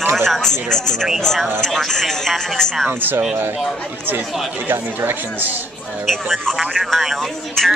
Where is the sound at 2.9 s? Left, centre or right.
Right.